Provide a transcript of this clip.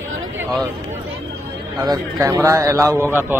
और अगर camera allow होगा तो।